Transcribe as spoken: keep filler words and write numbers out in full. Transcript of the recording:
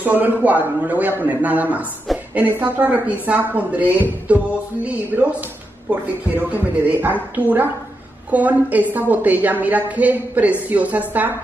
Solo el cuadro, no le voy a poner nada más. En esta otra repisa pondré dos libros porque quiero que me le dé altura con esta botella. Mira qué preciosa está.